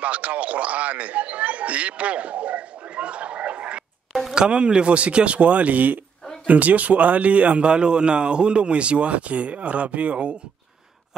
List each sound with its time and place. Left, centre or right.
0.0 s a man's voice: right
4.1 s a sound: centre
4.4 s a man's voice: right